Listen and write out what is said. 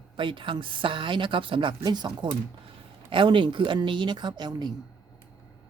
ไปทางซ้ายนะครับสำหรับเล่น 2 คน L1 คืออันนี้นะครับ L1